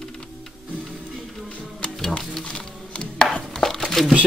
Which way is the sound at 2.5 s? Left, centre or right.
Left.